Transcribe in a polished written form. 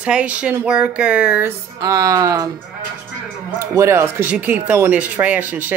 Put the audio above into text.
Sanitation workers, what else? Because you keep throwing this trash and shit.